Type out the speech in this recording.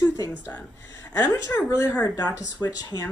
Two things done. And I'm gonna try really hard not to switch hands.